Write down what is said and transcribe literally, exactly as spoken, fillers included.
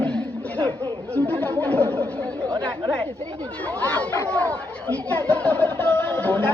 Sudu kat mulut. Alright, alright. Ikat betul-betul.